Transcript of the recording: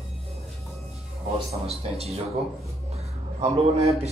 और समझते हैं चीज़ों को। हम लोगों ने।